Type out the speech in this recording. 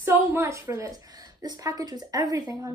So much for this. This package was everything.